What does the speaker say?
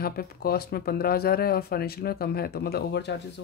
यहाँ पे कॉस्ट में 15,000 है और फाइनेंशियल में कम है, तो मतलब ओवर चार्जेस।